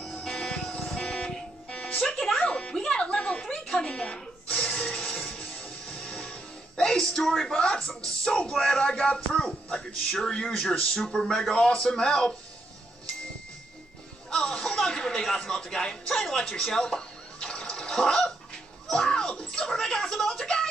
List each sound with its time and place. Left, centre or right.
0.0 s music: centre
4.6 s printer: centre
4.8 s music: centre
7.2 s speech: centre
14.3 s music: centre
14.6 s a sound: centre